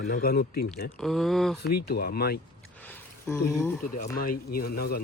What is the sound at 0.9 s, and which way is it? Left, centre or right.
Speech, centre.